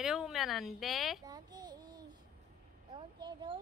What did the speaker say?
내려오면 안 돼. 여기로.